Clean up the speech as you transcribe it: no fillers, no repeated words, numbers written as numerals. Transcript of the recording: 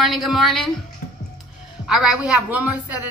Morning, good morning. All right, we have one more set of